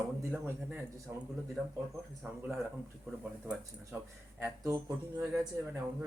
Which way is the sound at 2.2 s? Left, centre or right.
Centre.